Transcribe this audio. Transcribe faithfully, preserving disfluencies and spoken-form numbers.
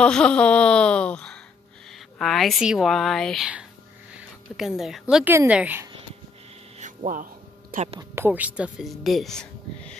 Oh, I see why. Look in there. Look in there. Wow. What type of poor stuff is this?